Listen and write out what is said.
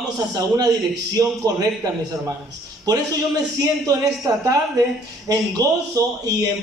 Hacia una dirección correcta, mis hermanos. Por eso yo me siento en esta tarde en gozo y en